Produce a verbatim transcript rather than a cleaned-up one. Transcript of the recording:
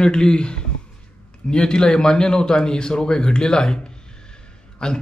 नियतीला हे मान्य नव्हतं आणि हे सर्व काही घडलेलं आहे. आणि.